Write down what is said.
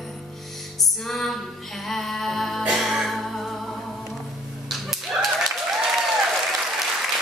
Somehow.